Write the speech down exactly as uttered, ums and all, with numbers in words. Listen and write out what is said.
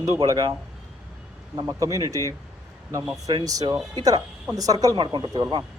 ಬಂಧು ಬಳಗ, ನಮ್ಮ ಕಮ್ಯುನಿಟಿ, ನಮ್ಮ ಫ್ರೆಂಡ್ಸು, ಈ ಥರ ಒಂದು ಸರ್ಕಲ್ ಮಾಡ್ಕೊಂಡಿರ್ತೀವಲ್ವ.